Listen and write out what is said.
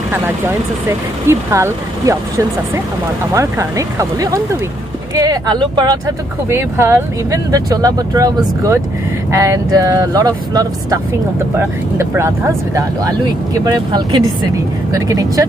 খানা জইণ্টছ আছে, কি ভাল কি অপশ্যনছ আছে আমাৰ কাৰণে খাবলৈ on the ৱে। আলু পৰাঠাটো খুবেই ভাল। Even the chola bhatura was good and lot of stuffing in the parathas with aloo. আলু একেবাৰে ভালকৈ দিছে দি, গতিকে নিশ্চয়।